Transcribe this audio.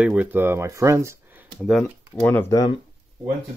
With my friends, and then one of them went to